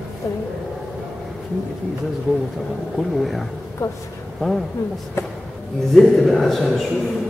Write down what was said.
تمام. في ازاز جوه طبعا كله وقع. كسر. بس نزلت بقى عشان أشوف.